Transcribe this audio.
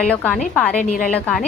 కానీ పారే నీళ్ళలో కానీ.